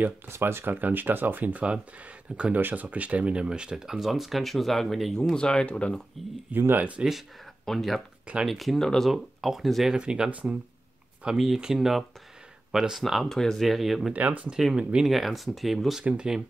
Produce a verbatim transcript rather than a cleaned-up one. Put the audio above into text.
Das weiß ich gerade gar nicht, das auf jeden Fall. Dann könnt ihr euch das auch bestellen, wenn ihr möchtet. Ansonsten kann ich nur sagen, wenn ihr jung seid oder noch jünger als ich und ihr habt kleine Kinder oder so, auch eine Serie für die ganzen Familie, Kinder, weil das ist eine Abenteuerserie mit ernsten Themen, mit weniger ernsten Themen, lustigen Themen.